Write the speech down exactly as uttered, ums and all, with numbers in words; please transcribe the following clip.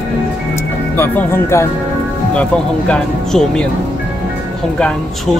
暖风烘干，暖风烘干，做面，烘干出。